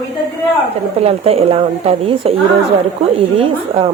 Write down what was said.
చిన్నపిల్లలతో ఎలా ఉంటుంది. సో ఈ రోజు వరకు ఇది.